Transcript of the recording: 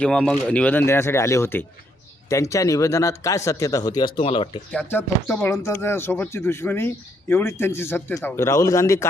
किंवा मग निवेदन देण्यासाठी आले होते, त्यांच्या निवेदनात काय सत्यता होती असं तुम्हाला वाटते? त्याच्यात फक्त बळवंताच्या सोबतची दुश्मनी एवढीच त्यांची सत्यता होती. राहुल गांधी का?